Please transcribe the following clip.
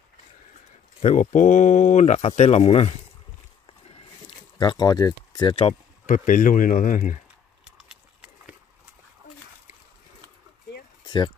Peb ua puag nram qab teb los mus na. Kab qos ces txiav tso pawg pes lug li no xwb. Txiav.